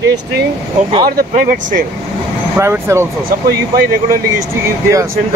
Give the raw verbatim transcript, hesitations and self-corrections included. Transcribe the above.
Tasting Okay. Or the private sale. Private sale also. Suppose you buy regularly stick, if they will send.